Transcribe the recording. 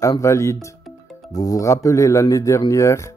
Invalides. Vous vous rappelez l'année dernière,